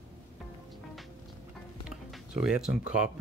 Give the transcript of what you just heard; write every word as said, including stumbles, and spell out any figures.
So we have some copper.